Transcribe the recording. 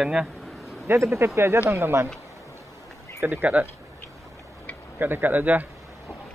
Ya, tepi-tepi aja teman-teman. Dekat-dekat aja.